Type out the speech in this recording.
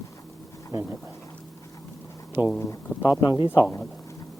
นั่นครับ ตรงกระต๊อบรังที่สองครับ